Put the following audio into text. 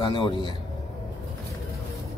हो रही हैं।